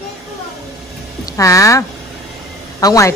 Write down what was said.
Hả? Ở ngoài.